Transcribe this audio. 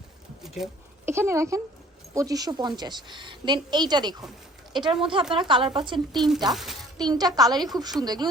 এটা এখানে রাখেন, 2550। দেন এইটা দেখুন, এটার মধ্যে আপনারা কালার পাচ্ছেন তিনটা, তিনটা কালারই খুব সুন্দর। এগুলো।